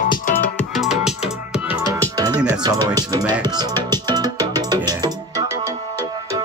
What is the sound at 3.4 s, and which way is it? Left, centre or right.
Music, centre.